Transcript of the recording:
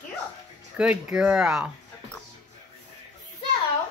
Good girl. So.